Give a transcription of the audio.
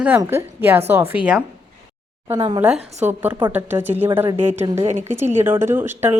എന്നിട്ട് നമുക്ക് gas off ചെയ്യാം. അപ്പോൾ നമ്മളെ super potato chilli ഇവിടെ റെഡി ആയിട്ടുണ്ട്. എനിക്ക് ചില്ലിയോടൊരു ഇഷ്ടമുള്ള.